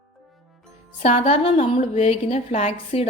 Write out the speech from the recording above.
സാധാരണ നമ്മൾ ഉപയോഗിക്കുന്ന ഫ്ലാക്സ് സീഡ്.